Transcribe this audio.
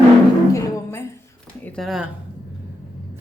ಕೆಲವೊಮ್ಮೆ ಈ ಥರ.